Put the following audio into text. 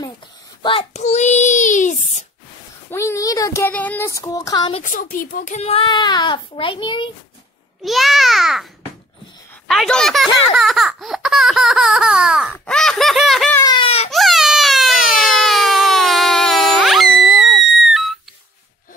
But please, we need to get in the school comic so people can laugh. Right, Mary? Yeah. I don't care.